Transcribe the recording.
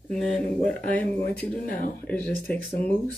And then what I am going to do now is just take some mousse.